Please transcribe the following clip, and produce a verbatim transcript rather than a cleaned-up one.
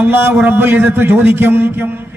അല്ലാഹു റബ്ബുൽ ഇസ്സത്ത് ചോദിക്കും.